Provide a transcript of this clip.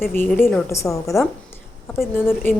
വീഡിയോയിലോട്ട് സ്വാഗതം. അപ്പോൾ ഇന്നൊരു.